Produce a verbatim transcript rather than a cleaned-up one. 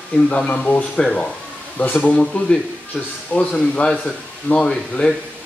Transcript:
In da nam bo uspelo, da se bomo tudi čez osemindvajset novih let.